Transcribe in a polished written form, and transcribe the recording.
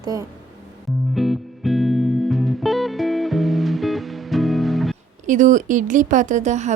ಇದು ಇಡ್ಲಿ ಪಾತ್ರದ.